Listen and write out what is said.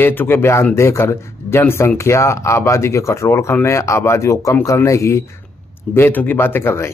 बेतुके बयान देकर जनसंख्या आबादी के कंट्रोल करने, आबादी को कम करने की बेतुकी बातें कर रहे हैं।